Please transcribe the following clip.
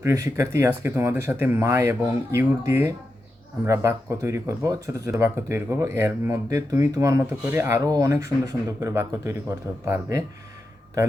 প্রিয় শিক্ষার্থী, আজকে তোমাদের সাথে মাই এবং ইউর দিয়ে আমরা বাক্য তৈরি করব, ছোট ছোট বাক্য তৈরি করব। এর মধ্যে তুমি তোমার মতো করে আরও অনেক সুন্দর সুন্দর করে বাক্য তৈরি করতে পারবে। তাহলে।